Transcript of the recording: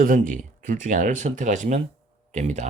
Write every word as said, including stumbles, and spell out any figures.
쓰든지 둘 중에 하나를 선택하시면 됩니다.